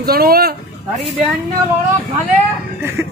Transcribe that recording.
જણું. તારી બેન ને લોળો ખાલે.